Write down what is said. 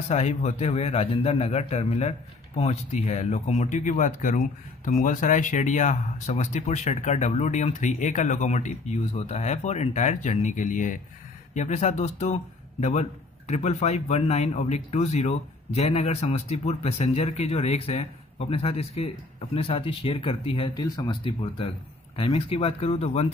साहिब होते हुए राजेंद्र नगर टर्मिनल पहुंचती है। लोकोमोटिव की बात करूं तो मुगलसराय शेड या समस्तीपुर शेड का WDM 3A का लोकोमोटिव यूज़ होता है for entire journey के लिए। ये अपने साथ दोस्तों 55519/20 जयनगर समस्तीपुर पैसेंजर के जो रेक्स हैं वो अपने साथ ही शेयर करती है टिल समस्तीपुर तक। टाइमिंग्स की बात करूँ तो 1।